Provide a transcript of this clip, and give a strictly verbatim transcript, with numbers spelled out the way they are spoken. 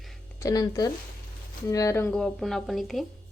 त्याच्यानंतर निळा रंग वापरून आपण इथे.